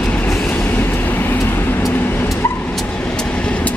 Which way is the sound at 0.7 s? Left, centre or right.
Left.